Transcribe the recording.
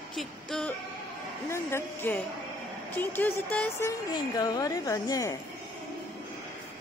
きっと、なんだっけ、緊急事態宣言が終わればね。